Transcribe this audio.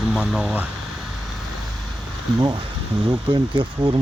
Фурманова. Ну, зупинки.